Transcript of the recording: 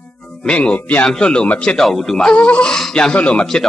မင်းကိုပြန်လွှတ်လို့မဖြစ်တော့ဘူးတူမကြီးပြန်လွှတ်လို့မဖြစ်။